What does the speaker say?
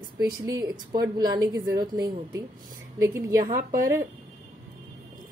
Specially expert बुलाने की ज़रूरत नहीं होती। लेकिन यहाँ पर।